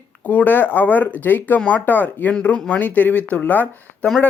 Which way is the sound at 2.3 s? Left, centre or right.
Centre.